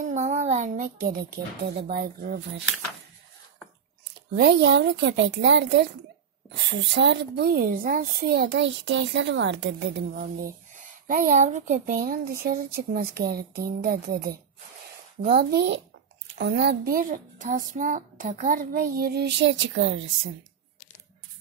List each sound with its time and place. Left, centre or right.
0.0 s a child's voice: right
4.4 s a woman's voice: right